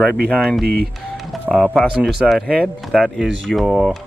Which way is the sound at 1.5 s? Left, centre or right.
Centre.